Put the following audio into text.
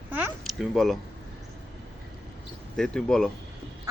হ্যাঁ? তুমি বলো। তুমি বলো।